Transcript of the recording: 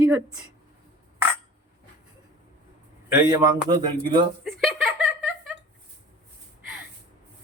কি হচ্ছে? এই যে মাংস 1.5 কিলো।